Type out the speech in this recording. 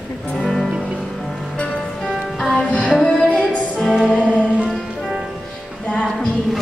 I've heard it said that people.